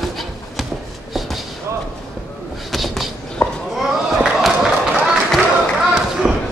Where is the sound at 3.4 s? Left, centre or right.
Left.